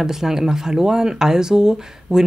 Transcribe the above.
Bislang immer verloren, also